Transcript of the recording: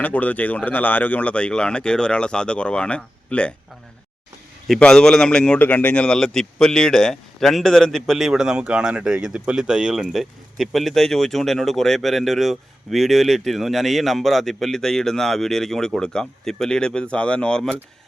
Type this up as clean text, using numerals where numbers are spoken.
കൂടുതൽ ചെയ്തുകൊണ്ടിരുന്നത്. നല്ല ആരോഗ്യമുള്ള തൈകളാണ്, കേടുവരാനുള്ള സാധ്യത കുറവാണ് അല്ലേ? അങ്ങനെ. ഇപ്പോൾ അതുപോലെ നമ്മൾ ഇങ്ങോട്ട് കണ്ടു കഴിഞ്ഞാൽ നല്ല തിപ്പല്ലിയുടെ രണ്ട് തരം തിപ്പല്ലി ഇവിടെ നമുക്ക് കാണാനായിട്ട് കഴിയും. തിപ്പല്ലി തൈകളുണ്ട്. തിപ്പല്ലി തൈ ചോദിച്ചുകൊണ്ട് എന്നോട് കുറേ പേര് എന്റെ ഒരു വീഡിയോയിൽ ഇട്ടിരുന്നു. ഞാൻ ഈ നമ്പർ ആ തിപ്പല്ലി തൈ ഇടുന്ന ആ വീഡിയോയിലേക്കും കൂടി കൊടുക്കാം. തിപ്പല്ലിയുടെ ഇപ്പോൾ സാധാരണ നോർമൽ